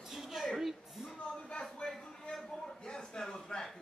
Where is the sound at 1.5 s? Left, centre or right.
Centre.